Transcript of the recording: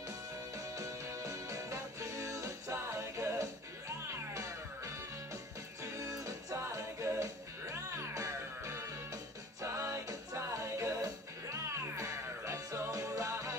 Now do the tiger, do the tiger, tiger, tiger, that's alright.